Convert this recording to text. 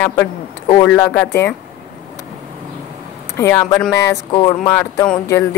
यहाँ पर और लगाते हैं। यहाँ पर मैं इसको और मारता हूँ जल्दी।